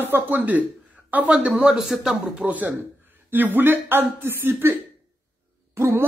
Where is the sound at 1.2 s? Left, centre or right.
Centre.